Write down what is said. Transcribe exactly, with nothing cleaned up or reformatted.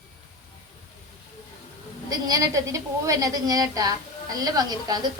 ഇതിങ്ങനെ ഇട്ട് ഇതിന്റെ പൂവ് തന്നെ ഇത് ഇങ്ങനെ ഇട്ടാ നല്ല ഭംഗിയെടുക്കാം. ഇത്.